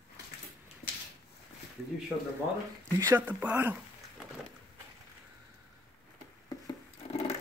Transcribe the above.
Did you shut the bottle? You shut the bottle.